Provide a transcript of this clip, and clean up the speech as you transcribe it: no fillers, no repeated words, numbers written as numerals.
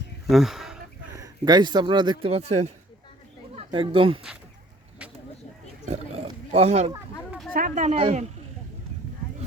Guys, আপনারা দেখতে পাচ্ছেন একদম পাহাড়। সাবধানে।